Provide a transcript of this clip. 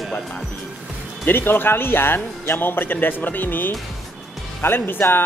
Buat Padi. Jadi kalau kalian yang mau merchandise seperti ini, kalian bisa